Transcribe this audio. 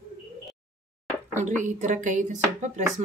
ನೋಡ್ರಿ, ಈ ಥರ ಕೈಯಿಂದ ಸ್ವಲ್ಪ ಪ್ರೆಸ್.